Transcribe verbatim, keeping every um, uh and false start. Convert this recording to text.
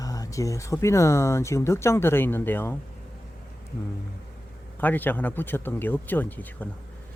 아, 이제 소비는 지금 넉 장 들어 있는데요. 음, 가리장 하나 붙였던 게 없죠, 이제 저거는.